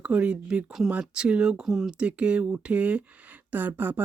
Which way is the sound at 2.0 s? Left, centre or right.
Centre.